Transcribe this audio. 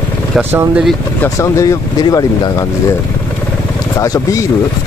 Cash and delivery みたいな感じで、最初ビール。